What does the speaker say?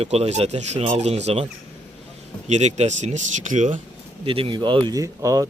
Kolay zaten. Şunu aldığınız zaman yedek lastiğiniz çıkıyor. Dediğim gibi Audi.